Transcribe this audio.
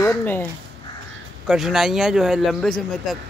जीवन में कठिनाइयाँ जो है लंबे समय तक।